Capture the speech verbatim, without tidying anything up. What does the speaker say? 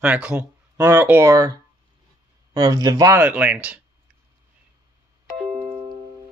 Alright, cool. Or, or, or the Violet Land.